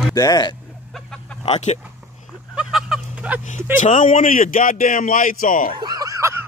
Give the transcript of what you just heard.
That. I can't. Turn one of your goddamn lights off.